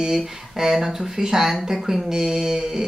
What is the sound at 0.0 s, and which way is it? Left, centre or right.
Speech, centre.